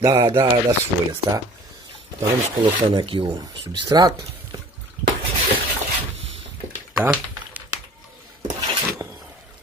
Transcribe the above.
Das folhas, tá? Então vamos colocando aqui o substrato, tá?